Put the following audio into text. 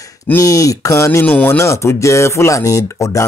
Ní ìkan nínú wọn náà tó jẹ́ Fúlàní ọ̀daràn.